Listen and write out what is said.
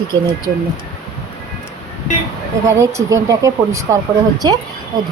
চিকেনের জন্য। এখানে চিকেনটাকে পরিষ্কার করে হচ্ছে।